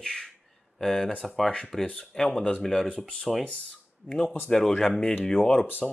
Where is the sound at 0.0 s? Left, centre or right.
Centre.